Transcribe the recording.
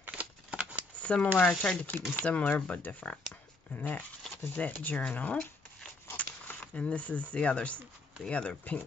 Similar. I tried to keep them similar but different. And that is that journal. And this is the other pink.